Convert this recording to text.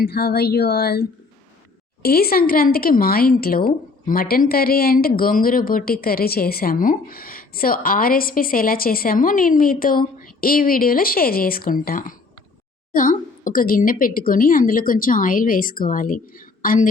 How are you all? ఈ సంక్రాంతికి మా ఇంట్లో mutton curry and గోంగూర బోటి కర్రీ చేసాము. సో ఆ రెసిపీస్ ఎలా చేసామో నేను మీతో ఈ వీడియోలో షేర్ చేసుకుంటా. ఒక గిన్నె పెట్టుకొని అందులో కొంచెం ఆయిల్ వేసుకోవాలి. అందులో.